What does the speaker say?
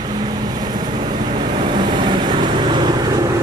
(no speech)